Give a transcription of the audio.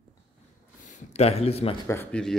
Dəhliz mətbəx bir